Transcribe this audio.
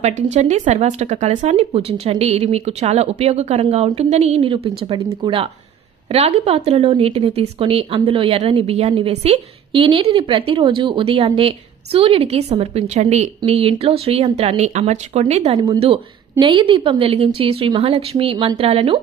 పఠించండి. సర్వాష్టక కలశాన్ని పూజించండి. ఇది మీకు చాలా ఉపయోగకరంగా ఉంటుందని నిరూపించబడింది కూడా. రాగి పాత్రలో నీటిని తీసుకొని అందులో ఎర్రని బియ్యాన్ని వేసి ఈ నీటిని ప్రతిరోజు ఉదయాన్నే సూర్యుడికి సమర్పించండి. మీ ఇంట్లో శ్రీ యంత్రాన్ని అమర్చుకోండి. దాని ముందు నెయ్యి దీపం వెలిగించి శ్రీ మహాలక్ష్మి మంత్రాలను